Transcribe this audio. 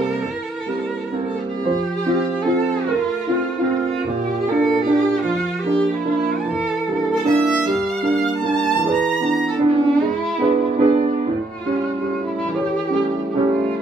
(no speech)